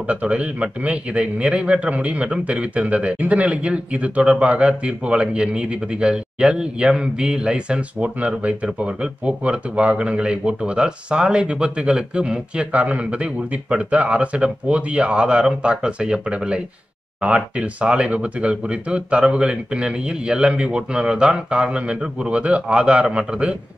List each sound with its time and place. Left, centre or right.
0.0 s a man's voice: right